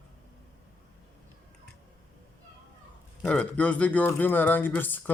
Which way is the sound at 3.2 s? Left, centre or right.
Centre.